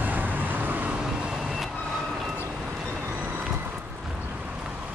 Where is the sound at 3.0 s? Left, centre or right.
Right.